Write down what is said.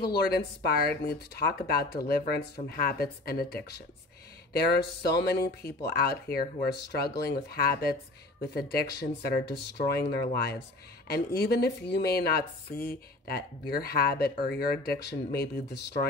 The Lord inspired me to talk about deliverance from habits and addictions. There are so many people out here who are struggling with habits, with addictions that are destroying their lives. And even if you may not see that your habit or your addiction may be destroying